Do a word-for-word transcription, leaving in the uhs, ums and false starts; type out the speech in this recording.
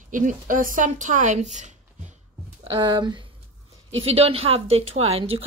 In uh, sometimes um, if you don't have the twine, you can.